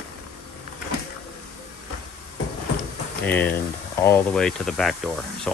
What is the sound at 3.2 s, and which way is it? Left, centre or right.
Speech, centre.